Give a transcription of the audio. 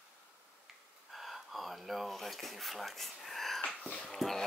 Hallo Rexy Flex.